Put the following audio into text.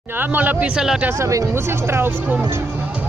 Na, mal ein bisschen, dass ein wenig Musik draufkommt.